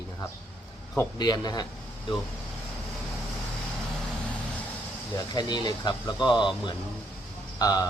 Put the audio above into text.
นะครับ6 เดือนนะฮะ ดู เหลือแค่นี้เลยครับ แล้วก็เหมือน